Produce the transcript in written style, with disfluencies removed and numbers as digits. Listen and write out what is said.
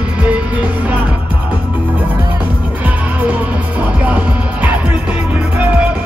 Make me stop. I wanna fuck up everything you've ever.